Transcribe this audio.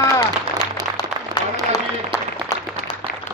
Bana.